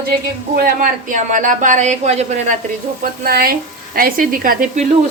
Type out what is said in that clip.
एक एक गोळ्या मारते आम्हाला. 12-1 वाजेपर्यंत रात्री झोपत नाही. ऐसे दिखाते पिलू.